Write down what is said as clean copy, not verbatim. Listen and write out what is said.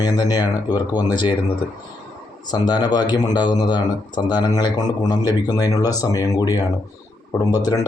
തന്നെയാണ് ഇവർക്ക് വന്നു ചേരുന്നത്. സന്താനഭാഗ്യമുണ്ടാകുന്നതാണ്. സന്താനങ്ങളെ കൊണ്ട് ഗുണം ലഭിക്കുന്നതിനുള്ള സമയം കൂടിയാണ്. കുടുംബത്തിലുണ്ടാകുന്ന.